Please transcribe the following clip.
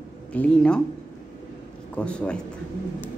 Clino y coso esta.